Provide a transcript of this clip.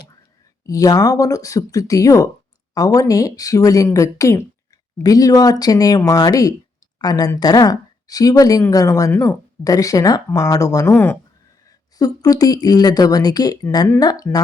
ಯಾವನು ಸುಕೃತಿಯೋ ಅವನೇ ಶಿವಲಿಂಗಕ್ಕೆ ಬಿಲ್ವಾರ್ಚನೆ ಮಾಡಿ ಅನಂತರ ಶಿವಲಿಂಗವನ್ನು ದರ್ಶನ ಮಾಡುವನು. ಸುಕೃತಿ ಇಲ್ಲದವನಿಗೆ ನನ್ನ.